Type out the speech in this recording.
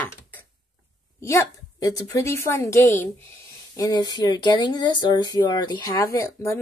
Yep, it's a pretty fun game, and if you're getting this or if you already have it, let